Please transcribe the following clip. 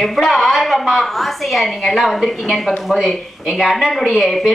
எவ்வளவு ஆர்வமா ஆசையா நீங்க எல்லாம் வந்திருக்கீங்கன்னு பார்க்கும்போது எங்க அண்ணனுடைய.